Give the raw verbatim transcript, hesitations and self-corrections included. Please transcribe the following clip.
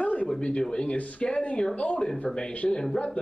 Really would be doing is scanning your own information and replicating.